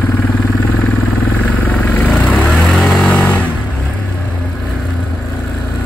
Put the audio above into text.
(no speech)